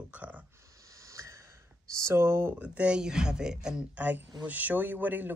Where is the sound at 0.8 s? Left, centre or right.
Right.